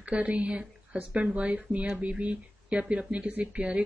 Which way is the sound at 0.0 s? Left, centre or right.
Right.